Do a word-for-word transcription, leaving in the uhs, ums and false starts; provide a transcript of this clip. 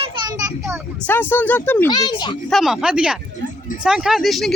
Sen salıncakta mı bineceksin? Tamam, hadi gel. Sen kardeşini